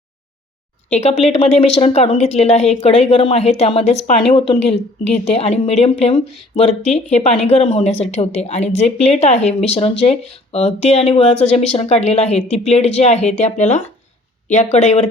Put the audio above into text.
एका प्लेटमध्ये मिश्रण काढून घेतलेलं आहे. कढई गरम आहे, त्यामध्येच पाणी ओतून घेते आणि मीडियम फ्लेमवरती हे पाणी गरम होण्यासाठी ठेवते. आणि जे प्लेट आहे मिश्रण जे तीळ आणि गुळाचं जे मिश्रण काढलेलं आहे ती प्लेट जी आहे ते आपल्याला या कढईवरती.